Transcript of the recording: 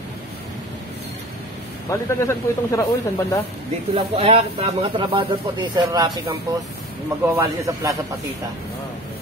Bali, taga saan po itong si Raul? Saan banda? Dito lang po, ay, mga trabador po ni Sir Rafi Campos, yung magwawali siya sa Plaza Pasita. Ah, okay.